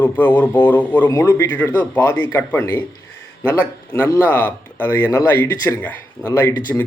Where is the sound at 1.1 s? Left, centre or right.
Left.